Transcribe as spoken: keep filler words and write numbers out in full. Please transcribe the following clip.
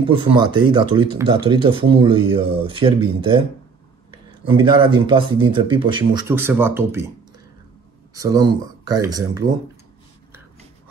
Timpul fumatei, datorită, datorită fumului fierbinte, îmbinarea din plastic dintre pipă și muștuc se va topi. Să luăm ca exemplu.